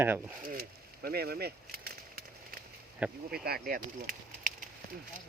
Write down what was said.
ครับ เออมาแม่มาแม่ ครับ อยู่ไปตากแดดมันตัว